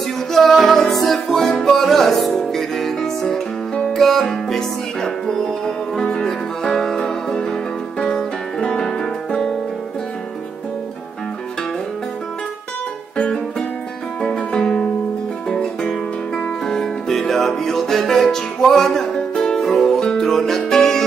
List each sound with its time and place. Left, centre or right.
0.3 s music: centre
13.2 s music: centre
16.6 s music: centre